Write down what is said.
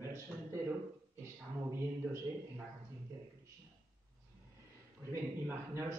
Universo entero está moviéndose en la conciencia de Krishna. Pues bien, imaginaros.